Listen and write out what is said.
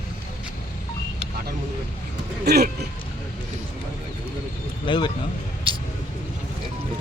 Live పెట్టినా.